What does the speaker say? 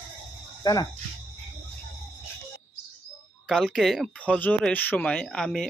তাই না? কালকে ফজরের সময় আমি